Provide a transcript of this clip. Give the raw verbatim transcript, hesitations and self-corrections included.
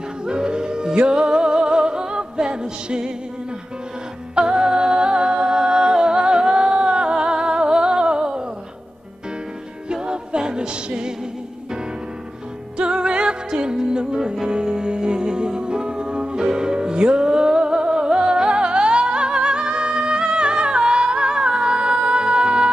You're vanishing. Oh, you're vanishing, drifting away. You're